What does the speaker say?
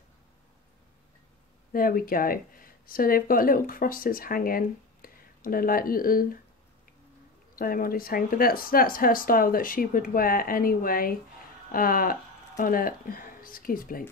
There we go. So they've got little crosses hanging and they're like little diamonds hanging, but that's her style that she would wear anyway. On a, excuse me.